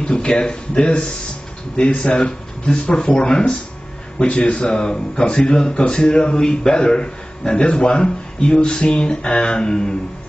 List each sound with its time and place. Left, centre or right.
0.0 s speech: left
2.0 s speech: left
3.2 s speech: left
4.7 s speech: centre
9.6 s a man's voice: centre